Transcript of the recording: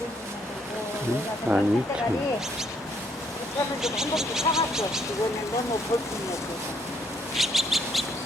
12,000원. 이거는 좀 한 봉지 사갔어. 이거는 너무 볼품이 없어서.